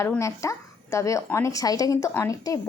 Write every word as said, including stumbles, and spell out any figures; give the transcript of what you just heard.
দারুণ একটা। তবে অনেক শাড়িটা কিন্তু অনেকটাই।